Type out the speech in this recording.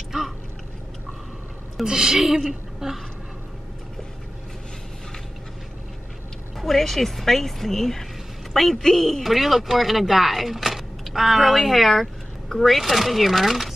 It's a shame. What is she? Spicy. Spicy. What do you look for in a guy? Curly hair, great sense of humor.